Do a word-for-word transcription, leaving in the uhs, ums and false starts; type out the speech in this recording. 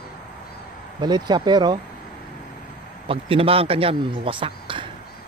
Maliit siya pero pag tinamaan ka niyan, wasak.